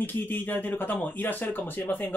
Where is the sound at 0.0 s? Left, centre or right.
Left.